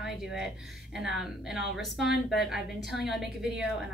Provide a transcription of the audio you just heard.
I do it, and I'll respond. But I've been telling you I'd make a video, and